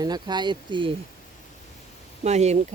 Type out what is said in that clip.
นะคะ FC มาเห็น